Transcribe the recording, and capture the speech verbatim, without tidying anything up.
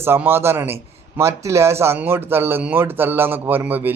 സമാധാനമാണ്. മറ്റ് ലേശം അങ്ങോട്ട് തള്ളുക ഇങ്ങോട്ട് തള്ളുക എന്നൊക്കെ പറയുമ്പോൾ.